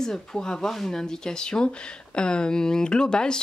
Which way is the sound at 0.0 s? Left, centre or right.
Centre.